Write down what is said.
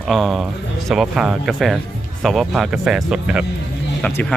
สวภากาแฟสวภากาแฟสดนะครับ35